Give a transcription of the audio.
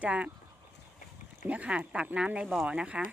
จะ เนี่ยค่ะ ตักน้ำในบ่อนะคะ